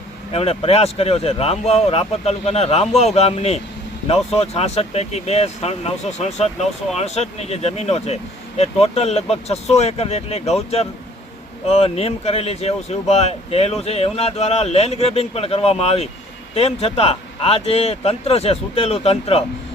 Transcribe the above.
એમણે પ્રયાસ કર્યો છે. રામવાવ, રાપર તાલુકાના રામવાવ ગામની 966 પૈકી 2 967, 968ની જે જમીનો છે એ ટોટલ લગભગ 600 એકર જેટલી ગૌચર નિયમ કરેલી છે એવું શિવભાઈ કહેલું છે. એમના દ્વારા લેન્ડ ગ્રેબિંગ પણ કરવામાં આવી. તેમ છતાં આ જે તંત્ર છે, સૂતેલું તંત્ર.